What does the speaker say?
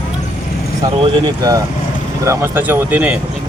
सार्वजनिक ग्रामस्थाच्या वतीने.